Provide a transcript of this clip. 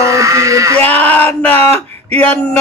Tiana, Ianna.